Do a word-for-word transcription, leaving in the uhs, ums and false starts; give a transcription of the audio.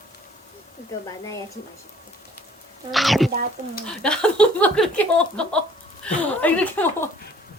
이거 많아야지 맛있지. 음, 나도. 야, 너 누가 그렇게 먹어? 아, 이렇게 먹어.